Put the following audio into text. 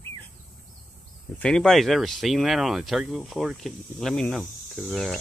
If anybody's ever seen that on a turkey before, let me know, because